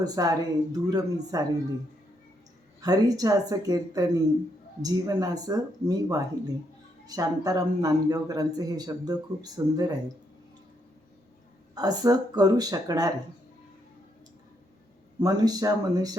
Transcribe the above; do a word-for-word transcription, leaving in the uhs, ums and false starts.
सारे दूर मी सारिले, हरीच्याच कीर्तनी जीवनास मी वाहिले. शांताराम नांदगावकरांचे हे शब्द खूप सुंदर आहेत. असं करू शकणारे मनुष्या मनुष्य.